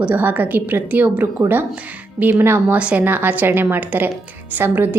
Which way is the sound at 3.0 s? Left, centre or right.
Right.